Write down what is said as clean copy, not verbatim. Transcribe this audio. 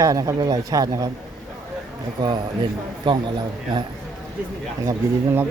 าตินะครับหลายๆชาตินะครับ แล้วก็เล่นกล้องกับเรานะฮะ นะครับยินดีต้อนรับ